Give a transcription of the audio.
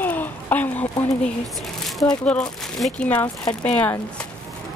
I want one of these. They're like little Mickey Mouse headbands.